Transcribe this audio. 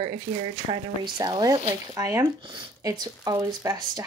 If you're trying to resell it like I am, it's always best to